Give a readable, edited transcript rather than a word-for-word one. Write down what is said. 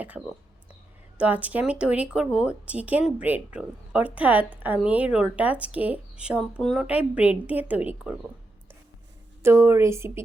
দেখাবো। তো আজকে আমি তৈরি করব chicken bread roll, অর্থাৎ আমি এই রোলটা আজকে সম্পূর্ণটাই ব্রেড দিয়ে তৈরি করব। তো রেসিপি।